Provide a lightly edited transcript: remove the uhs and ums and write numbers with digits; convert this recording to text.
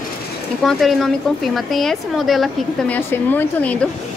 Enquanto ele não me confirma, tem esse modelo aqui que também achei muito lindo.